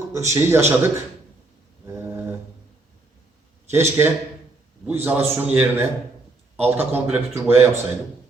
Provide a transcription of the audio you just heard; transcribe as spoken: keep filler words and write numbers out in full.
Şeyi yaşadık. Ee, keşke bu izolasyon yerine alta komple pütür boya yapsaydım.